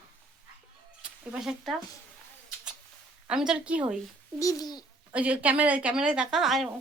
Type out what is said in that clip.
এপাশে একটা। আমি তোর কি হই? দিদি। ওই যে ক্যামেরায় ক্যামেরায় দেখা আর।